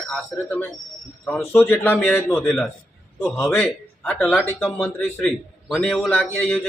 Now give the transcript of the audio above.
આશરે તમે 300 જેટલા મેરેજ નોંધેલા છે. તો હવે આ તલાટી કમ મંત્રી શ્રી, મને એવું લાગી રહ્યું છે.